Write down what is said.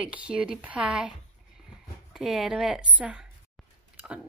Cutie pie. Det er du altså. Og